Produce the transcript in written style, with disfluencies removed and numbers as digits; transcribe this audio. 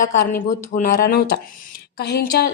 कारणीभूत होणारा नव्हता. काहींच्या.